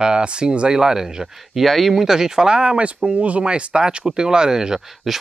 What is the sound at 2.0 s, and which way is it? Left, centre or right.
Speech, centre.